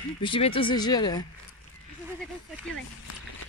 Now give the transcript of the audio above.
Ještě mě to zežere. My jsme se jako fotili.